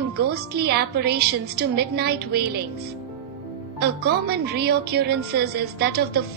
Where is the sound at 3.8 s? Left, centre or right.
Centre.